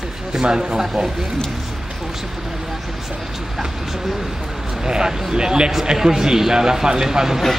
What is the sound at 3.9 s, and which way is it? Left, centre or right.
Speech, centre.